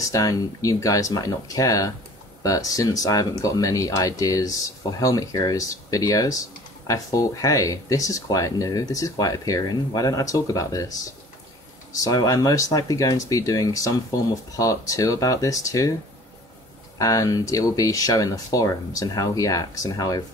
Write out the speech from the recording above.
Understand you guys might not care, but since I haven't got many ideas for Helmet Heroes videos, I thought, hey, this is quite new, this is quite appearing, why don't I talk about this? So I'm most likely going to be doing some form of part 2 about this too, and it will be showing the forums and how he acts and how